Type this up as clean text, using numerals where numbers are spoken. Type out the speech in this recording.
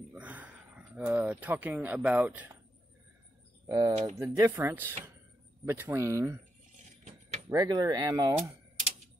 Talking about the difference between regular ammo.